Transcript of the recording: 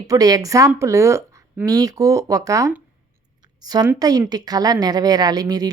ఇప్పుడు ఎగ్జాంపుల్, మీకు ఒక సొంత ఇంటి కల నెరవేరాలి. మీరు.